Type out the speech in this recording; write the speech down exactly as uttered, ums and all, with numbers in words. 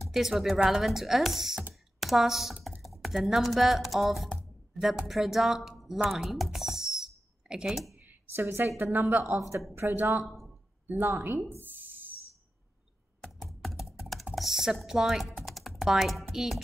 This will be relevant to us, plus the number of the product lines. Okay, so we take the number of the product lines supplied by each.